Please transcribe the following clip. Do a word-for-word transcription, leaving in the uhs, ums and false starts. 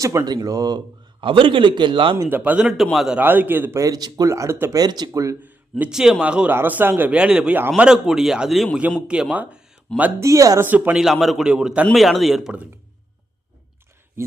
பண்ணுறீங்களோ அவர்களுக்கெல்லாம் இந்த பதினெட்டு மாத ராகுகேது பயிற்சிக்குள், அடுத்த பயிற்சிக்குள் நிச்சயமாக ஒரு அரசாங்க வேலையில் போய் அமரக்கூடிய, அதுலேயும் மிக முக்கியமாக மத்திய அரசு பணியில் அமரக்கூடிய ஒரு தன்மையானது ஏற்படுதுங்க.